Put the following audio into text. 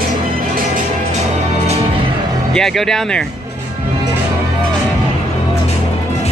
Yeah, go down there.